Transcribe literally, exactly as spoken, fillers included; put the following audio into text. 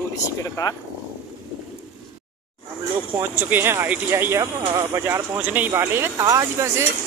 इसी प्रकार हम लोग पहुंच चुके हैं I T I. अब बाज़ार पहुंचने ही वाले हैं। आज वैसे।